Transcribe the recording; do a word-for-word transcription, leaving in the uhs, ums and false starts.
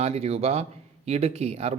രൂപ, ഇടുക്കി.